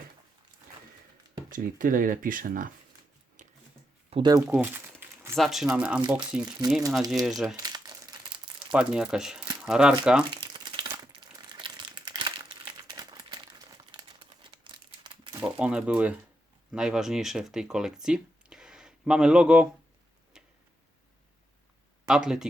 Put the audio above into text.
Czyli tyle, ile pisze na pudełku. Zaczynamy unboxing. Miejmy nadzieję, że wpadnie jakaś rarka, bo one były najważniejsze w tej kolekcji. Mamy logo Atletico.